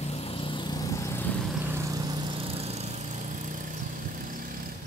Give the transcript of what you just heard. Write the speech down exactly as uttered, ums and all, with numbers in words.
(no speech)